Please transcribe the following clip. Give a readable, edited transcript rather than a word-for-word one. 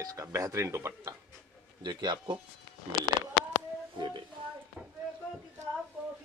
इसका बेहतरीन दुपट्टा जो कि आपको मिलने वाला, ये देखिए।